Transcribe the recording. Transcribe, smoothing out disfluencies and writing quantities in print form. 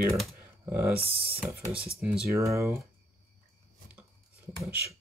Here, system 0 slash.